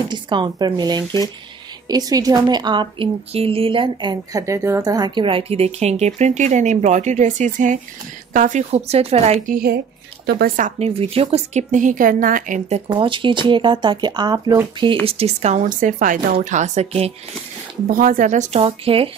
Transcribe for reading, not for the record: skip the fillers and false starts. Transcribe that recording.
Discount पर मिलेंगे। इस वीडियो में आप इनकी लीलन एंड खद्दर दोनों तरह की वैरायटी देखेंगे। Printed and embroidery dresses हैं, काफ़ी खूबसूरत वैरायटी है। तो बस आपने वीडियो को स्किप नहीं करना, एंड तक वॉच कीजिएगा ताकि आप लोग भी इस डिस्काउंट से फ़ायदा उठा सकें। बहुत ज़्यादा स्टॉक है।